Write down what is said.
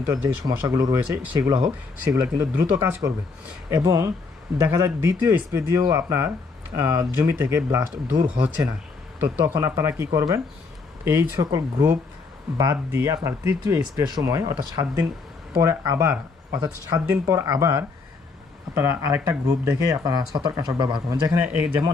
যে সমস্যাগুলো রয়েছে সেগুলো হোক, সেগুলো কিন্তু দ্রুত কাজ করবে। এবং দেখা যায় দ্বিতীয় স্প্রে দিয়েও আপনার জমি থেকে ব্লাস্ট দূর হচ্ছে না, তো তখন আপনারা কি করবেন, এই সকল গ্রুপ বাদ দিয়ে আপনার তৃতীয় স্প্রের সময় অর্থাৎ 7 দিন পরে আবার, অর্থাৎ 7 দিন পর আবার আপনারা আরেকটা গ্রুপ দেখে আপনারা ছত্রাকনাশক ব্যবহার করবেন। যেখানে যেমন।